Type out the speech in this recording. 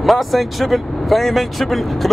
Moss ain't tripping, fame ain't tripping.